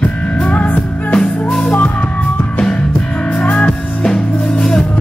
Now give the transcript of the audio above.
Must have been so long. I'm glad that you could come.